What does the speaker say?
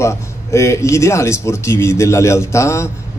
Gli ideali sportivi della lealtà,